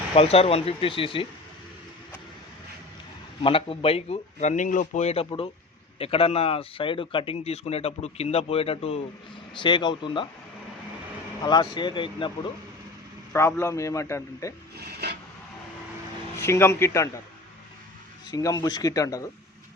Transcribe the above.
Pulsar 150 cc. మనకు bike రన్నింగ్లో పోయేటప్పుడు ఎక్కడన్నా సైడ్ కటింగ్ తీసుకునేటప్పుడు కింద పోయేటట్టు షేక్ అవుతుందా? అలా షేక్ అయినప్పుడు ప్రాబ్లం ఏమంటారంటే సింగం కిట్ అంటారు, సింగం బుష్ కిట్ అంటారు.